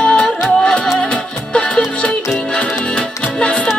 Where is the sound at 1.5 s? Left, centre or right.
Left.